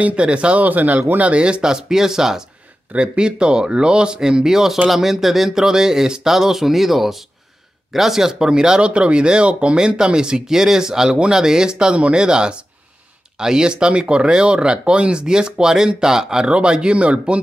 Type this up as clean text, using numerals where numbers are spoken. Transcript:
Interesados en alguna de estas piezas, repito, los envío solamente dentro de Estados Unidos. Gracias por mirar otro video. Coméntame si quieres alguna de estas monedas. Ahí está mi correo, racoins1040@gmail.com.